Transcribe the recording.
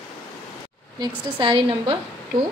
Next saree number 2.